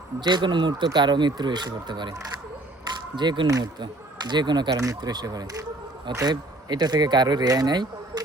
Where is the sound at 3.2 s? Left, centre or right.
Right.